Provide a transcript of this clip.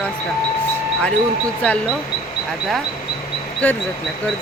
वाजता आणि उरकून चाललो आता कर्जतला. कर्जत.